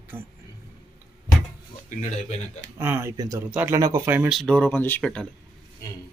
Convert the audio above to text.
పిండి అయిపోయినాక. అయిపోయిన తర్వాత అట్లనే ఒక 5 minutes door open చేసి పెట్టాలి.